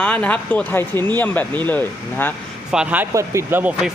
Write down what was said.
นะครับตัวไทเทเนียมแบบนี้เลยนะฮะฝาท้ายเปิดปิดระบบไฟ